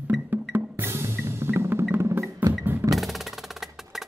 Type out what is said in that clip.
(no speech)